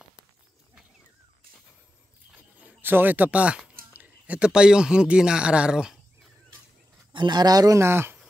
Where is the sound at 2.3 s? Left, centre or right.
Centre.